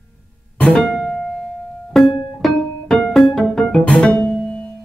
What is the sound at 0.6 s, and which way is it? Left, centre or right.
Music, centre.